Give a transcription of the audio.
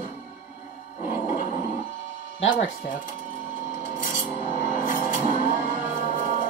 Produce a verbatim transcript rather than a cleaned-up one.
That works too.